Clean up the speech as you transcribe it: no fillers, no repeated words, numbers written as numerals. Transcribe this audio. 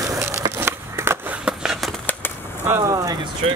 Might as well take his trick.